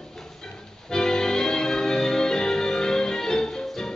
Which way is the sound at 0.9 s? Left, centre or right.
Centre.